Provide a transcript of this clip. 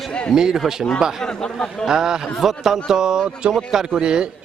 মীর হোসেন, বাহ, অত্যন্ত চমৎকার করে।